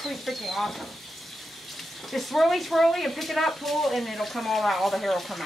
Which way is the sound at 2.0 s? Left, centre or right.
Centre.